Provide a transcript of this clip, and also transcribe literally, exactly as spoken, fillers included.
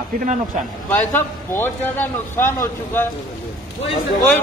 कितना नुकसान है? भाई साहब, बहुत ज्यादा नुकसान हो चुका है। कोई।